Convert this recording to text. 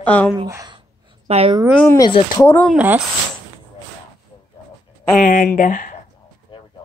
My room is a total mess, and